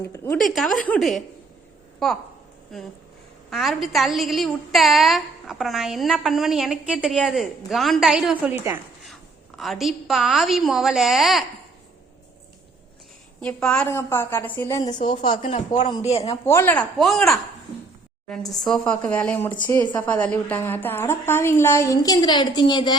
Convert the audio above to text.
விடு, கவர் விடு, போ. மறுபடியும் தள்ளி கிள்ளி விட்ட அப்புறம் நான் என்ன பண்ணுவேன்னு எனக்கே தெரியாது, காண்டாயிடுவேன் சொல்லிட்டேன். அடி பாவி மொவல. இங்கே பாருங்கப்பா, கடைசியில் இந்த சோஃபாவுக்கு நான் போட முடியாது. நான் போடலடா, போங்கடா. ஃப்ரெண்ட்ஸ், சோஃபாவுக்கு வேலையை முடிச்சு சோஃபா தள்ளி விட்டாங்க. அடுத்து அட பாவீங்களா, எங்கேந்திரா எடுத்தீங்க இதை?